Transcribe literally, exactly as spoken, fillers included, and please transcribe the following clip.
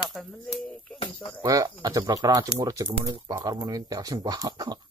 Kowe aja berkerang acung rezeki mun bakar mun ini sing bakar.